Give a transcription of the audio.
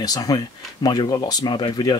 Somewhere. Mind you, I've got lots of mailbag videos.